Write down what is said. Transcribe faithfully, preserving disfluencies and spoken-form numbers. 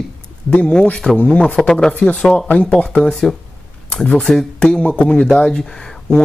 demonstram numa fotografia só a importância de você ter uma comunidade, uma